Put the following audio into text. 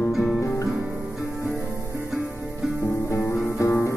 (no speech)